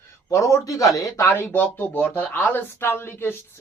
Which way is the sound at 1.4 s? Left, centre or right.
Left.